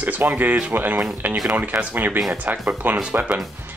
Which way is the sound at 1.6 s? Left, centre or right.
Right.